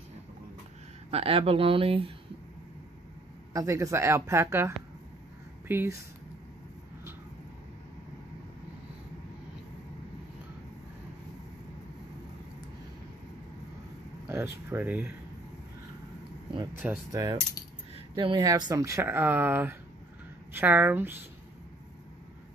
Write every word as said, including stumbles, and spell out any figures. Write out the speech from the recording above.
An abalone. I think it's an alpaca piece. That's pretty. I'm gonna test that. Then we have some char uh, charms.